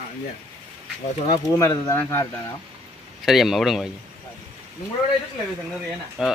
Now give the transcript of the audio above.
சொன்னா பூ மருந்து தானே காட்டானா. சரி அம்மா, விடுங்க ஐயா. உங்களோட இருக்குல்ல நிறைய என்ன?